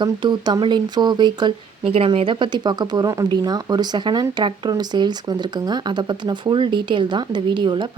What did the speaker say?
Welcome to Tamil Info Vehicle. இன்றைக்கி நம்ம எதை பற்றி பார்க்க போகிறோம் அப்படின்னா, ஒரு second hand tractor ஒன்று சேல்ஸ்க்கு வந்திருக்குங்க. அதை பற்றின ஃபுல் டீட்டெயில் தான் இந்த வீடியோவில்.